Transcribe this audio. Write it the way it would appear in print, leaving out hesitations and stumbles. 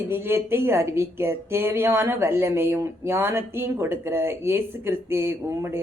விவிலியத்தை அறிவிக்க தேவையான வல்லமையும் ஞானத்தையும் கொடுக்கிற இயேசு கிறிஸ்தே உம்முடைய.